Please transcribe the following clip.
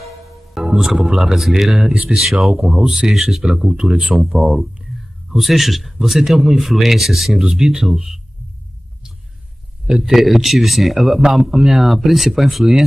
Música popular brasileira especial com Raul Seixas pela Cultura de São Paulo. Raul Seixas, você tem alguma influência assim dos Beatles? Eu tive, sim. A minha principal influência.